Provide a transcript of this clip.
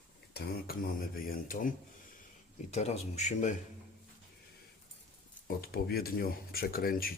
Tak, mamy wyjętą. I teraz musimy odpowiednio przekręcić.